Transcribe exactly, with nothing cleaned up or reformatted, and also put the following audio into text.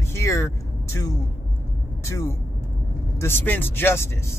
Here to, to dispense justice.